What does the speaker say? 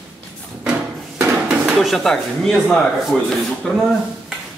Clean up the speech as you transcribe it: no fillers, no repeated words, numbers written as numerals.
Точно так же, не знаю, какое за редукторное.